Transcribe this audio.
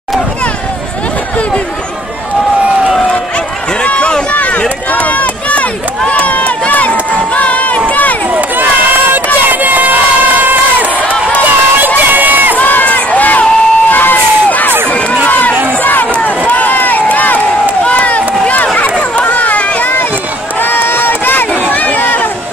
Here they come. Here they come.